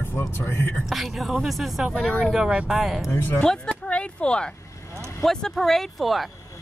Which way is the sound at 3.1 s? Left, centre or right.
Left.